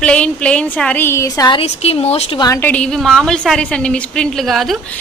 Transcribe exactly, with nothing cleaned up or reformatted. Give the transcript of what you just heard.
Plain plain sari. ఈ శారీస్కి most wanted. ఇవి మామూలు శారీస్ అండి, మిస్ప్రింట్లు కాదు.